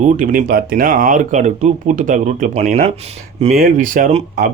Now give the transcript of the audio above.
Root எப்படின்னு பார்த்தீங்கன்னா Arcot to Poottuthakku ரூட்டில் போனீங்கன்னா மேல் விஷாரம்.